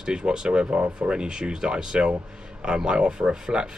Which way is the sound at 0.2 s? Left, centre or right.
Right.